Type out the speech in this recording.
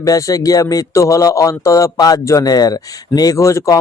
ভেসে গিয়ে মৃত্যু হলো অন্তত 5 জনের। নিখোঁজ।